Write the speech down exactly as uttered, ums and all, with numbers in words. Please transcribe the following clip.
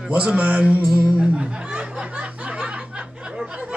Was a man.